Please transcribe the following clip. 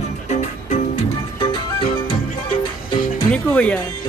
निकू भैया।